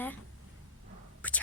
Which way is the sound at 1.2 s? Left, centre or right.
Centre.